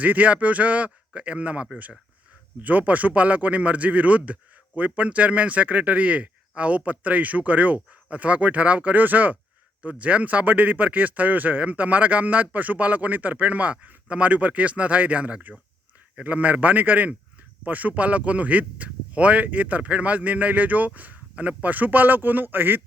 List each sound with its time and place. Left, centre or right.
0.0 s speech: right